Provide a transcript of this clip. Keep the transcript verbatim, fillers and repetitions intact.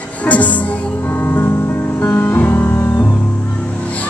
To sing.